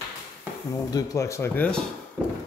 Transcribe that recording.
An old duplex like this.